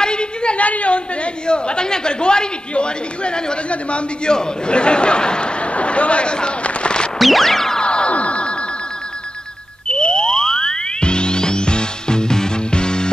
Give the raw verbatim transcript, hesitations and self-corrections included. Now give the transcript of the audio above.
割引ぐらい何よ本当に。何よ。私なんかこれご割引よ。ご割引ぐらい何、私なんて万引きよ。どうもありがとう。